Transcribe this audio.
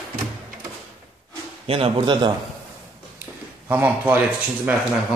Yenə burada da hamam, tualet, ikinci mərtəbənin.